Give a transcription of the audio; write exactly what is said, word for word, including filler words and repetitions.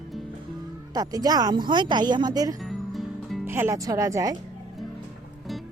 তাতে যা আম হয় তাই আমাদের ফেলা ছড়া যায়।